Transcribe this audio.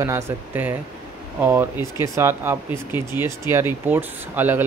बना सकते हैं। और इसके साथ आप इसके GSTR reports अलग अलग।